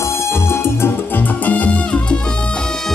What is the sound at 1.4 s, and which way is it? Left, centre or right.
Music, left.